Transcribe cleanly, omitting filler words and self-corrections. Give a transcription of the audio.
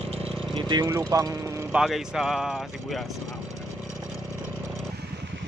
Dito yung lupang bagay sa sibuyas, mga kabayan.